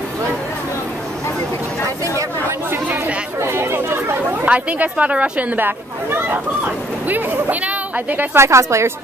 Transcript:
I think everyone should do that. I think I spot a Russia in the back. I think I spy cosplayers.